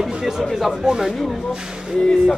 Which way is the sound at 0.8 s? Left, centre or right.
Centre.